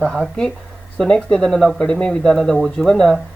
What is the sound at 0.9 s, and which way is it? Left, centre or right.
Speech, centre.